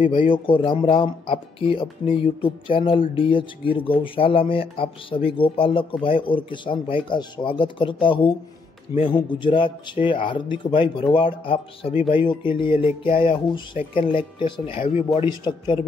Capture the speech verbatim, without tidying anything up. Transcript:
भाइयों को राम राम। आपकी अपनी YouTube channel D H गिर गौशाला में आप सभी गोपालक भाई और किसान भाई का स्वागत करता हूँ। मैं हूँ गुजरात से हार्दिक भाई भरवाड़। आप सभी भाइयों के लिए लेके आया हूँ second lactation heavy body structure।